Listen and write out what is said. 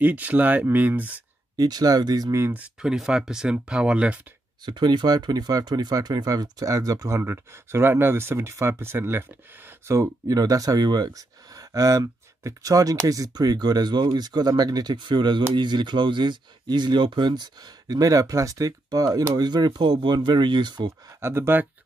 Each light of these means 25% power left. So 25, 25, 25, 25 adds up to 100. So right now there's 75% left. So, you know, that's how it works. The charging case is pretty good as well. It's got that magnetic field as well. Easily closes, easily opens. It's made out of plastic, but, you know, it's very portable and very useful. At the back,